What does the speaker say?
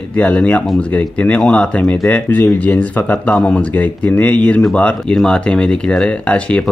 Diğerlerini yapmamız gerektiğini, 10 ATM'de yüzebileceğinizi fakat dalmamanız gerektiğini, 20 bar, 20 ATM'dekilere her şeyi.